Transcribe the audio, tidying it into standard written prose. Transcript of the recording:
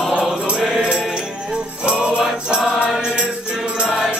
All the way. Oh, what fun it is to ride.